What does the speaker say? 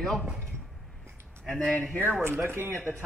And then here we're looking at the